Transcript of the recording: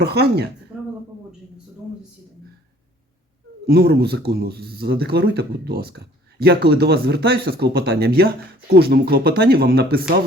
Прохання. Це правила поводження в судовому засіданні. Норму закону задекларуйте, будь ласка. Я коли до вас звертаюся з клопотанням, я в кожному клопотанні вам написав.